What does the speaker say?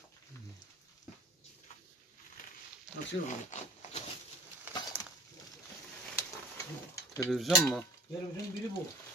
Açıyorum. Televizyon mu? Televizyon biri bu.